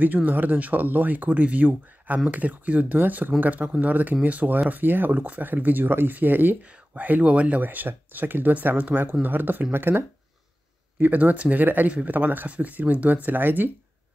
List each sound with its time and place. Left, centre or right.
0.0 s speech: right
7.6 s speech: right
11.0 s speech: right